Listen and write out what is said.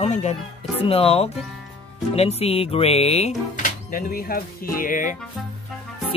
Oh my God, it's milk. And then si Gray. Then we have here si